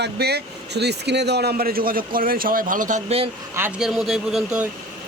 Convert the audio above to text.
লাগবে শুধু স্ক্রিনে দেওয়া নাম্বারে যোগাযোগ করবেন। সবাই ভালো থাকবেন। আজকের মতো এই পর্যন্ত।